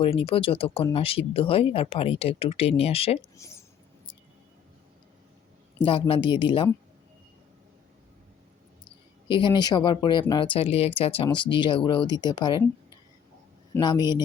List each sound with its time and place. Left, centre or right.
0.0 s speech: left
3.3 s a sound: centre
5.7 s speech: centre
9.2 s speech: centre
13.7 s speech: centre